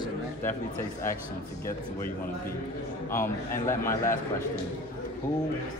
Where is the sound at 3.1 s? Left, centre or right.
Centre.